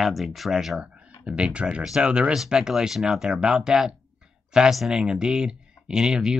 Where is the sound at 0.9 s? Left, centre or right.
Right.